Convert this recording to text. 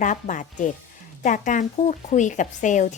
รับบาดเจ็บ จากการพูดคุยกับเซลล์